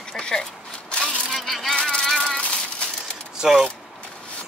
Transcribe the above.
For sure. So,